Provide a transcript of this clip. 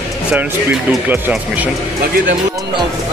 7-speed dual clutch transmission.